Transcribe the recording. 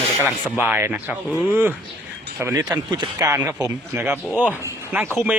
กำลังสบายนะครับ แต่วันนี้ท่านผู้จัดการครับผมนะครับ โอ้นั่งคุมเ